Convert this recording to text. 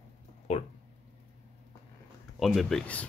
Or on the base.